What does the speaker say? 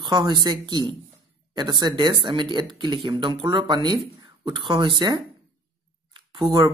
হৈছে কি? ইয়াত আছে ডেছ, আমি ইয়াত কি লিখিম? দমকলৰ পানীৰ উৎস হৈছে ভূগৰ্ভ।